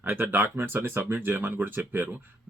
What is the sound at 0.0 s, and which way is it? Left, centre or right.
Speech, right.